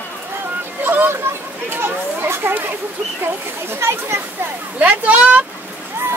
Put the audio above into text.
Even kijken, even goed kijken. Hij scheidsrechter. Let op!